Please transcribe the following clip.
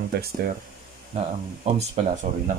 Tester na ang ohms pala, sorry, ng